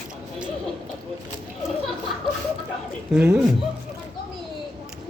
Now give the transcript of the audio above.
อืม มันก็มี